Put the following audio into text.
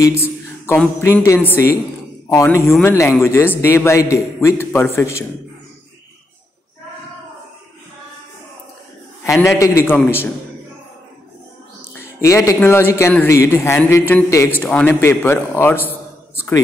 Its competency on human languages day by day with perfection. Handwriting recognition. AI technology can read handwritten text on a paper or screen.